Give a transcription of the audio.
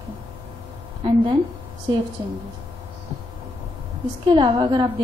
And then save changes. इसके अलावा अगर आप